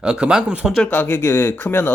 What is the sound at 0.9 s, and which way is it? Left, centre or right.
Speech, left.